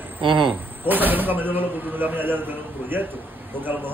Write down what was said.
Cosa que nunca me dio la oportunidad a mí allá de tener un proyecto, porque a lo mejor.